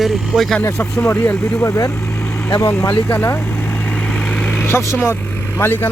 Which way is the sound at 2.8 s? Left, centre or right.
Left.